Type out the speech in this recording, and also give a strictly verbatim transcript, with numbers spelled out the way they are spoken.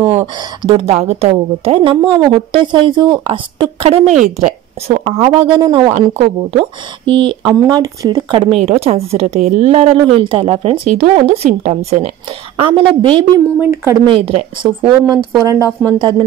ದೊಡ್ಡದಾಗುತ್ತಾ ಹೋಗುತ್ತೆ. ನಮ್ಮ ಹೊಟ್ಟೆ ಸೈಜು ಅಷ್ಟು ಕಡಿಮೆ ಇದ್ದರೆ ಸೊ ಆವಾಗನೂ ನಾವು ಅನ್ಕೋಬೋದು ಈ ಅಮ್ನಾಟಿಕ್ ಫ್ಲೂಯಿಡ್ ಕಡಿಮೆ ಇರೋ ಚಾನ್ಸಸ್ ಇರುತ್ತೆ. ಎಲ್ಲರಲ್ಲೂ ಹೇಳ್ತಾ ಇಲ್ಲ ಫ್ರೆಂಡ್ಸ್, ಇದು ಒಂದು ಸಿಂಪ್ಟಮ್ಸೇನೆ. ಆಮೇಲೆ ಬೇಬಿ ಮೂಮೆಂಟ್ ಕಡಿಮೆ ಇದ್ದರೆ, so four month four and half month ಆದಮೇಲೆ.